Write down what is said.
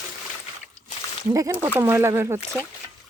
দেখেন কত ময়লা বের হচ্ছে।